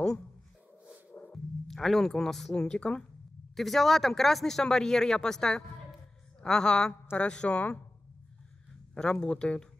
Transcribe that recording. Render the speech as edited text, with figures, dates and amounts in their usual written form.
Аленка у нас с лунтиком. Ты взяла там красный шамбарьер, я поставил. Ага, хорошо. Работают.